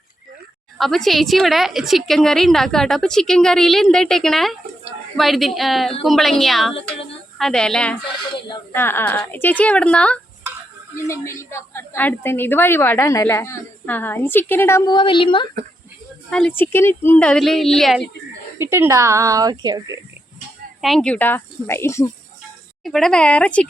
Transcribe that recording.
അപ്പോൾ ചേച്ചി ഇവിടെ ചിക്കൻ കറി ഉണ്ടാക്കുക കേട്ടോ. അപ്പോൾ ചിക്കൻ കറിയിൽ എന്താ ഇട്ടേക്കണേ? കുമ്പളങ്ങിയാ? അതെ അല്ലേ? ആ ആ ആ. ചേച്ചി എവിടുന്നാ? അടുത്തന്നെ. ഇത് വഴിപാടാണ് അല്ലേ? ആ, ഇനി ചിക്കൻ ഇടാൻ പോവാ വല്യമ്മ? അല്ല, ചിക്കൻ ഉണ്ടോ അതിൽ? ഇല്ല, ഇട്ടുണ്ടോ? ആ, okay okay okay, thank you ട്ടാ, ബൈ. ഇവിടെ വേറെ ചിക്കൻ.